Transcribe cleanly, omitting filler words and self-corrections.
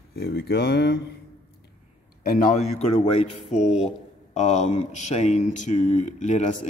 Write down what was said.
There we go. And now you've got to wait for Shane to let us